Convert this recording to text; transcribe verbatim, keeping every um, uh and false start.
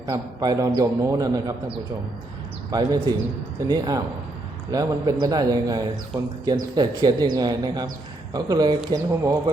ครับไปดอนยมโน้นนะครับท่านผู้ชม ไปไม่ถึงทีนี้อ้าว แล้วมันเป็นไปได้ยังไง คนเขียนเขียนยังไงนะครับเขาก็เลยเขียนผมบอกว่า